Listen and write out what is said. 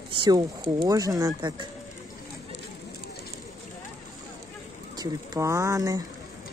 Все ухожено так. Тюльпаны.